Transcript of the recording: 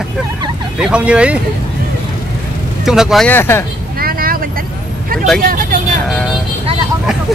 Điểm không như ý. Trung thực quá nha. Nào nào, bình tĩnh. Hết Bình tĩnh. Hết run nha. À. Đây là ôm.